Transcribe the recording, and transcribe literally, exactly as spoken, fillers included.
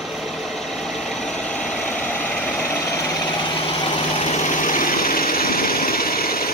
(no speech)